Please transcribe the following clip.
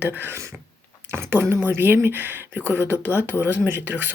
В повному об'ємі вікову доплату у розмірі 300.